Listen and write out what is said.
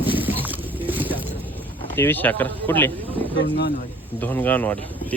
2311. कुठले? धोनगाववाडी.